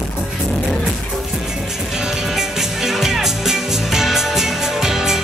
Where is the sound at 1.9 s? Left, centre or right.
Centre.